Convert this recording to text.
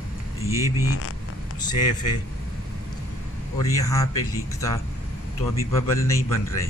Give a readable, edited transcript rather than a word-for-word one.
ये भी सेफ है। और यहाँ पे लीक था तो अभी बबल नहीं बन रहे।